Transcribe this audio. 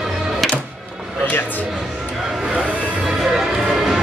Блять.